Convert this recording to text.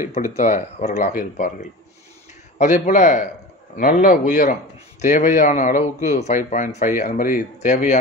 படித்தவர்களாக இருப்பார்கள். அதே போல் நல்ல உயரம், தேவையான அளவுக்கு 5.5 அந்த மாதிரி தேவையான.